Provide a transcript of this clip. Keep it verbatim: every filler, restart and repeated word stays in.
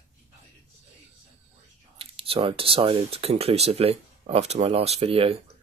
So I've decided conclusively, after my last video,